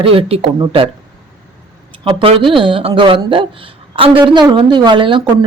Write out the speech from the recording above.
வெட்டி கொன்னுட்டார். அப்பொழுது அங்கே இருந்து அவர் வந்து இவாளெல்லாம் கொண்டு.